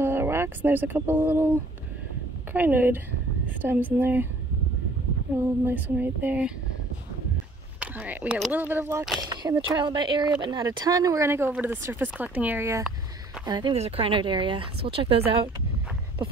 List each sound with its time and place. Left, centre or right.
0.0 s speech: centre
2.5 s speech: centre
5.7 s speech: centre
7.8 s speech: centre
9.3 s speech: centre